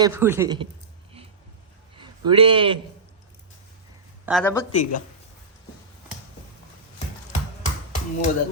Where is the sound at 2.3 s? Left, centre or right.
Centre.